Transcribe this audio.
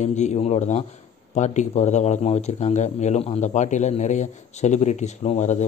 பிரேம்ஜி இவங்களோட தான் பார்ட்டிக்கு போகிறத வழக்கமாக வச்சுருக்காங்க. மேலும் அந்த பார்ட்டியில் நிறைய செலிப்ரிட்டிஸ்களும் வரது.